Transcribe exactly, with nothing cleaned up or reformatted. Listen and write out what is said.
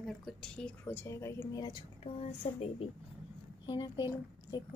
बिल्कुल ठीक हो जाएगा ये मेरा छोटा सा बेबी है ना पेलू। देखो।